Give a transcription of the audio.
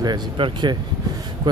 Inglesi, perché.